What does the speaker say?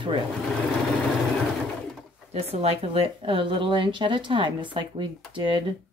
Through. Just like a little inch at a time, just like we did.